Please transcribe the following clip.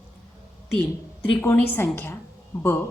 3. त्रिकोणी संख्या. ब.